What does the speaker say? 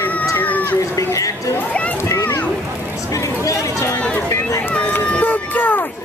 Taryn enjoys being active, painting, spending quality time with her family and friends.